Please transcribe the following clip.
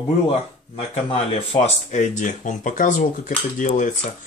Было на канале Fast Eddie, он показывал, как это делается.